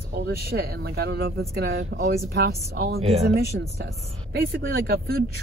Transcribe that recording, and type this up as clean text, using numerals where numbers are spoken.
Old as shit, and like I don't know if it's gonna always pass all of these emissions tests. Basically like a food